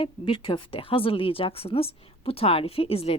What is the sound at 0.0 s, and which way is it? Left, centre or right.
A woman's voice, centre.